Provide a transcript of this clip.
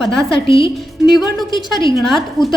पदासाठी निवडणुकीच्या रिंगणात.